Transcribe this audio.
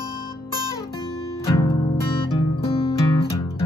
(no speech)